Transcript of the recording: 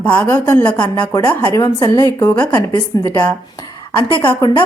భాగవతంలో కన్నా కూడా హరివంశంలో ఎక్కువగా కనిపిస్తుందిట. అంతేకాకుండా